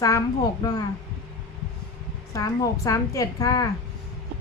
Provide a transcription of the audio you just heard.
36เนาะค่ะ36 37ค่ะ